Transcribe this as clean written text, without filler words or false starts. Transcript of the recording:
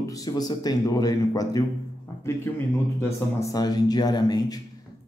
Se você tem dor aí no quadril, aplique um minuto dessa massagem diariamente.